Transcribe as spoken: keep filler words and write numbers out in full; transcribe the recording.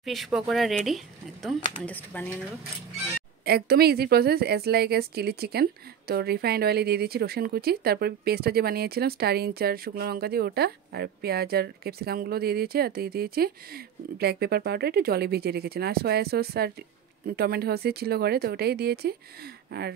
Fish pakora ready, একদম আমি just বানিয়ে নেবো। একদমই easy process, as like as chilli chicken. তো রিফাইন্ড অয়েলে দিয়ে দিয়েছি রসুন কুচি, তারপর পেস্টটা যে বানিয়েছিলাম স্টার ইঞ্চ আর শুকনো লঙ্কা দিয়ে ওটা, আর পেঁয়াজ আর ক্যাপসিকামগুলো দিয়ে দিয়েছি, আর দিয়ে দিয়েছি black pepper powder, একটু জলে ভিজিয়ে রেখেছিলাম, আর সয়া সস আর টমেটো সসই ছিল ঘরে, তো ওটাই দিয়েছি। আর।